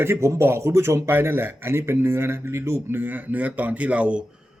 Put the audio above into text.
ที่ผมบอกคุณผู้ชมไปนั่นแหละ อันนี้เป็นเนื้อนะรูปเนื้อตอนที่เรา